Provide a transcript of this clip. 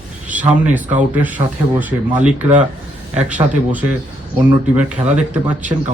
সামনে স্কাউটের সাথে বসে মালিকরা একসাথে বসে অন্য টিমের খেলা দেখতে পাচ্ছেন।